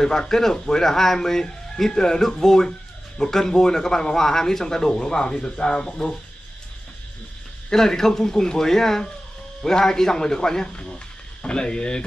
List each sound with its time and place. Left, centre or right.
0.0 s a man's voice: centre
7.7 s a man's voice: centre